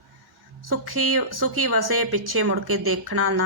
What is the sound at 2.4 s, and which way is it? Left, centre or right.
Speech, right.